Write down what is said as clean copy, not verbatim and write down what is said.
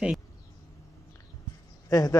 اهدى.